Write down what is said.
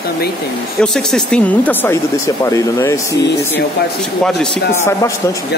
Também temos. Eu sei que vocês têm muita saída desse aparelho, né? Esse quadriciclo sai bastante.